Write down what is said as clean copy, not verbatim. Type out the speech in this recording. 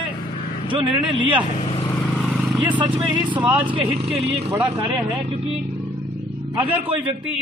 जो निर्णय लिया है ये सच में ही समाज के हित के लिए एक बड़ा कार्य है, क्योंकि अगर कोई व्यक्ति।